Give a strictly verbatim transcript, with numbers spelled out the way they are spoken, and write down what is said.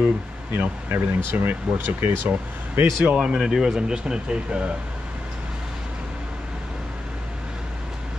You know, everything so it works okay. So basically all I'm gonna do is I'm just gonna take a